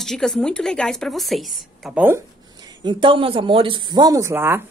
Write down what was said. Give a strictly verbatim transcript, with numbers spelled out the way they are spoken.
Dicas muito legais pra vocês, tá bom? Então, meus amores, vamos lá.